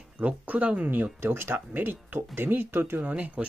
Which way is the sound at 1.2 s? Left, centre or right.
Right.